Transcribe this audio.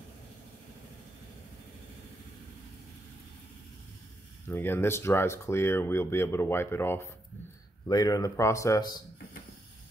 And again, this dries clear. We'll be able to wipe it off later in the process.